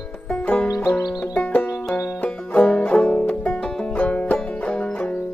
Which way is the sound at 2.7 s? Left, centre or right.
Centre.